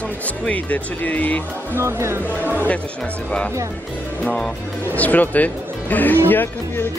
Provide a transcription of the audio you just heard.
Są squidy, czyli... No wiem. Jak to się nazywa? Wiem. No. Szproty. Jaka wielka.